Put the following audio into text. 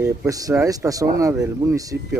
Pues a esta zona del municipio.